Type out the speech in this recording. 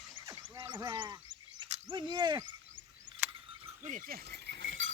Guni. Guni che.